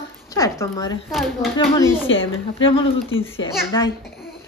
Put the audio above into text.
Certo, amore. Apriamolo insieme, apriamolo tutti insieme, dai.